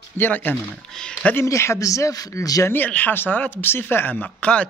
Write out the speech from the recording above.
اللي راهي امامنا. هذه مليحة بزاف لجميع الحشرات بصفة عامة.